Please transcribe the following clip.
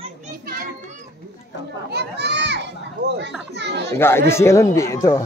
Ga kisel hon bi to.